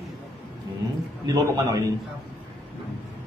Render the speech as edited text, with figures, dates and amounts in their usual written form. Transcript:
นี่ลดลงมาหน่อยนึง ครับ